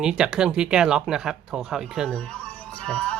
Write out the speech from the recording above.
นี้จากเครื่องที่แก้ล็อกนะครับ โทรเข้าอีกเครื่องหนึ่ง นะ